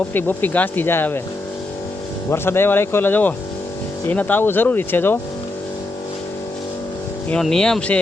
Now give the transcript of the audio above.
પોપટી બોપટી ગાજતી જાય. હવે વરસાદ આવ્યા રાખ્યો એટલે જુઓ, એને તો આવવું જરૂરી છે. જો એનો નિયમ છે.